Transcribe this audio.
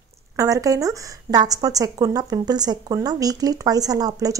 ఎవరికైనా dark spots ఎక్కువ ఉన్నా, పింపుల్స్ ఎక్కువ ఉన్నా వీక్లీ ట్వైస్ అలా అప్లై.